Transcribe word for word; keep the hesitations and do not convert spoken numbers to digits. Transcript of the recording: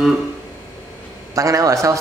Tangannya awas, awas.